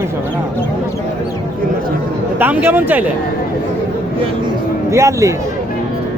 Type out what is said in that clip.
হবে না? দাম কেমন চাইলে? 42।